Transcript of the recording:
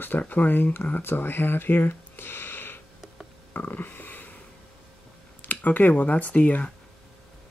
Start playing. That's all I have here. Okay, well that's the